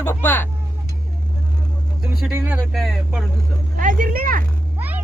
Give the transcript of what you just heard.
पप्पा, तुम्ही शूटिंग नाही काय पडून तुझं. काय जिरली का?